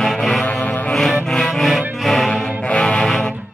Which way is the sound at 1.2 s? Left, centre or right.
Centre.